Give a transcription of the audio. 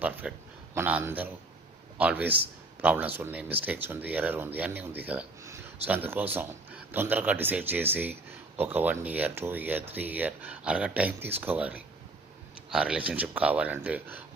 Perfect. మన అందరూ always problems ఉన్నాయి, మిస్టేక్స్ ఉంది, ఎర్రర్ ఉంది, అన్నీ ఉంది కదా. సో అందుకోసం తొందరగా డిసైడ్ చేసి ఒక 1 year, 2 year, 3 year అలాగా టైం తీసుకోవాలి. ఆ రిలేషన్షిప్ కావాలంటే.